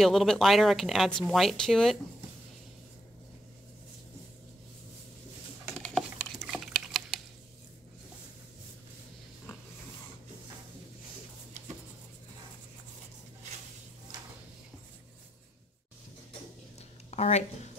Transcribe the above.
A little bit lighter, I can add some white to it. All right,